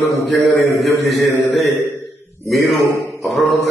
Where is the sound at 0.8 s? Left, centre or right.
Centre.